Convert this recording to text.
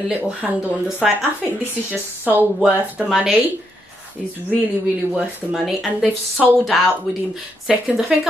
A little handle on the side. I think this is just so worth the money. It's really, really worth the money, and they've sold out within seconds. I think.